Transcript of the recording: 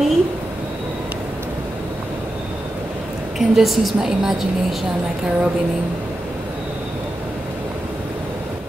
Can just use my imagination like I rubbing in.